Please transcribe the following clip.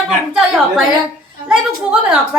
เจ้าอย่าออกไปนะไล่พวกกูก็ไม่ออกไป